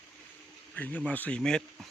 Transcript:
ปีนขึ้นมา4 เมตร